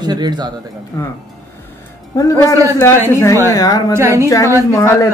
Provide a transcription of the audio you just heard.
Rate ज्यादा थे कल। हाँ मतलब यार उस लिहाज से सही है यार, मतलब चाइनीज माल है।